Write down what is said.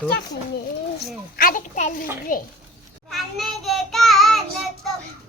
Ada kita libre.